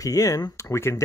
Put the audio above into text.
PN, we can